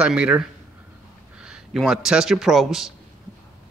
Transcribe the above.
Multimeter. You want to test your probes.